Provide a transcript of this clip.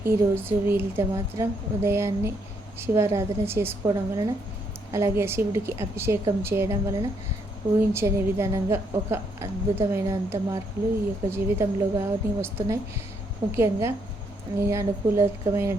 ఈరోజు వీలైతే మాత్రం ఉదయాన్నే శివారాధన చేసుకోవడం వలన, అలాగే శివుడికి అభిషేకం చేయడం వలన ఊహించని విధానంగా ఒక అద్భుతమైన అంత మార్పులు ఈ యొక్క జీవితంలో కానీ వస్తున్నాయి. ముఖ్యంగా అనుకూలమైన.